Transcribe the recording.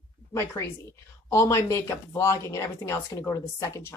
my crazy. All my makeup, vlogging, and everything else is going to go to the second channel.